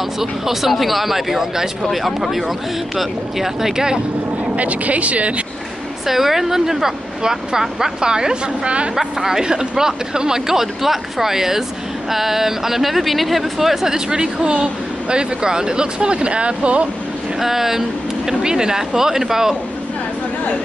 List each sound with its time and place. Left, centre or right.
0.2 s speech: centre
4.6 s speech: right
6.0 s speech: centre; by 8.9 s right
8.9 s speech: centre
13.9 s speech: centre
17.4 s speech: centre